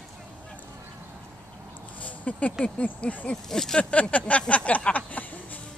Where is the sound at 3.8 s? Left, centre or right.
Left.